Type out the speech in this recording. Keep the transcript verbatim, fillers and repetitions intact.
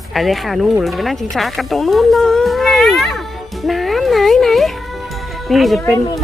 อะไรค่ะนู่นเราจะไปนั่งชิงช้ากันตรงนู้นเลย น้ำไหนไหน นี่จะเป็น